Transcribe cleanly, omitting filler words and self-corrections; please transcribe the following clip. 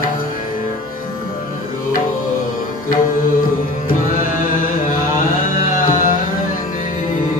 करो तुम।